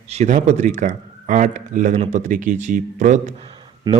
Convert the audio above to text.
शिधापत्रिका. 8. लग्नपत्रिकेची प्रत. 9.